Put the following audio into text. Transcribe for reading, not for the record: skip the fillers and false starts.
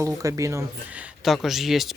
Малу кабіну. Також є.